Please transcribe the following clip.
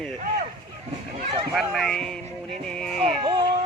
อันนี้ก็ควาญใหม่หมู่นี่นี่